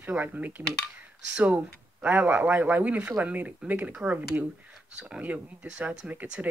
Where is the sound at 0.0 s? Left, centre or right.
Right.